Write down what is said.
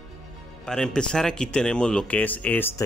Para empezar, aquí tenemos lo que es esta